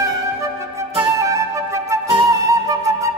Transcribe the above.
(no speech)